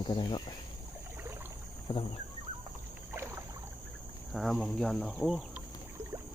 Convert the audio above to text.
ก็ได้เนาะ ก็ต้องหาหม่องหย่อนเอา โอ้